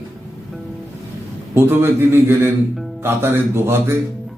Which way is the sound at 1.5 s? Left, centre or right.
Right.